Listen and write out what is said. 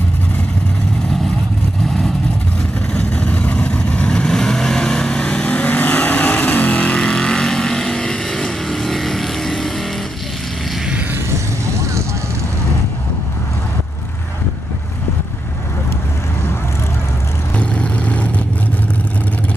(no speech)